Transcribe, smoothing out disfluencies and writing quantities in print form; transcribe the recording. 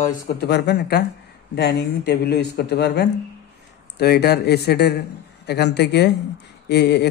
Use করতে পারবেন, একটা ডাইনিং টেবিলও ইউজ করতে পারবেন। তো এটার এই সাইডের এখান থেকে।